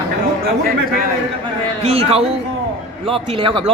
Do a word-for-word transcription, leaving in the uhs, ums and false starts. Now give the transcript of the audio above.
อาวุธไม่แพ้เลยนะครับ พี่เขารอบที่แล้วกับรอบ